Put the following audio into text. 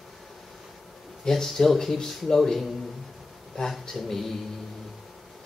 Yet still keeps floating back to me.